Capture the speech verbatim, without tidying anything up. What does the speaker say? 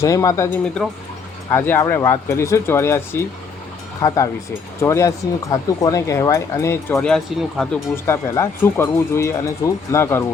જય માતાજી મિત્રો, આજે આપણે વાત કરીશું ચોર્યાસી ખાતા વિશે. ચોર્યાસીનું ખાતું કોને કહેવાય અને ચોર્યાસીનું ખાતું પૂછતા પહેલાં શું કરવું જોઈએ અને શું ન કરવું.